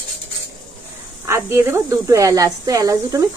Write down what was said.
আর দিয়ে দেবো দুটো এলাচ। তো এলাচ দুটো আমি